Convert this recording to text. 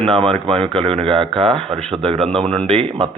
నామానికి మహిమ కలుగును గాక. పరిశుద్ధ గ్రంథము నుండి మత్తయి.